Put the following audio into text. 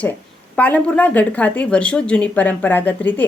છે. પાલનપુરના ગઢ ખાતે વર્ષો જૂની પરંપરાગત રીતે.